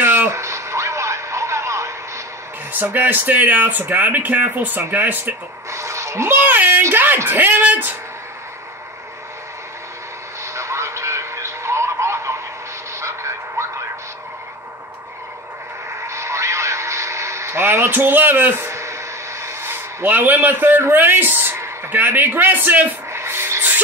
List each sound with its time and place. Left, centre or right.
0.0 s radio: right
2.7 s speech: right
5.7 s a sound: right
6.3 s speech: right
10.4 s radio: right
13.0 s a sound: right
16.1 s radio: right
23.1 s music: right